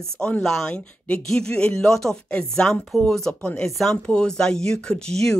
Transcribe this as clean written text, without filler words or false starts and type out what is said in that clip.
Online, they give you a lot of examples upon examples that you could use.